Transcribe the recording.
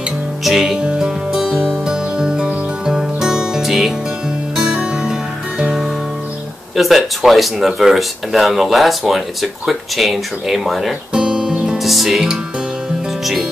G, D. Does that twice in the verse, and then on the last one, it's a quick change from A minor to C to G.